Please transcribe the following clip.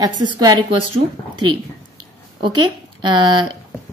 X square equals to 3. Okay.